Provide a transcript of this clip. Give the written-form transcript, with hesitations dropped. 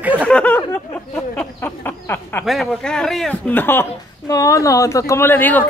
Bueno, ¿por qué arriba? No, no, no, ¿cómo le digo?